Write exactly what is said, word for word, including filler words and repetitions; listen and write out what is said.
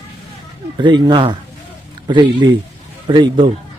ဘရိတ်ငါးဘရိတ်လေးဘရိတ်သုံး။